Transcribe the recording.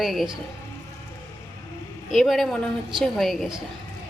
হয়ে গেছে, এবারে মনে হচ্ছে হয়ে গেছে।